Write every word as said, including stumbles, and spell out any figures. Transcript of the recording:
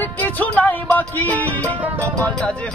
কিছু নাই বাকি, কপালটা যে।